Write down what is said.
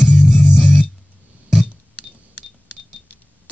(no speech)